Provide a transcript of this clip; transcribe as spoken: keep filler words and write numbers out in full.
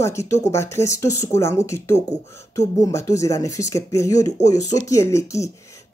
Ya kitoko, batresses tosukola yango kitoko, tobomba, tozela ne fût-ce que période oyo soki eleki.